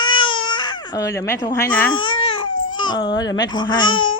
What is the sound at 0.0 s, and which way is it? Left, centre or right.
Baby cry, left.